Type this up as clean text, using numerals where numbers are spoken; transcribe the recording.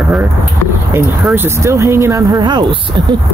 Her, and hers is still hanging on her house.